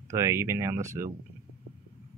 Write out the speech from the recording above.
对，一边酿的15。